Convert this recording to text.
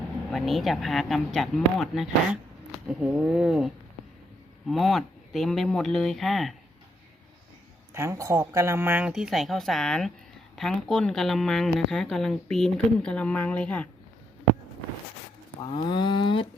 วันนี้จะพากำจัดมอดนะคะ โอ้โห มอดเต็มไปหมดเลยค่ะ ทั้งขอบกะละมังที่ใส่ข้าวสาร ทั้งก้นกะละมังนะคะกำลังปีนขึ้นกะละมังเลยค่ะ ป๊าด